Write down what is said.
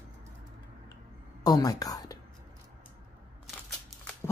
Oh my God.